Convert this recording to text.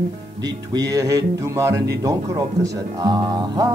Die twee het toe maar in die donker opgesit. Aha.